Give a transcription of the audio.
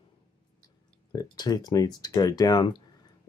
That tooth needs to go down.